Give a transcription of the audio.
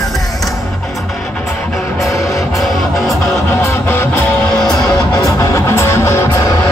(no speech)